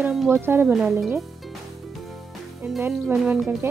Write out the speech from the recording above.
हम बहुत सारे बना लेंगे and then one one करके।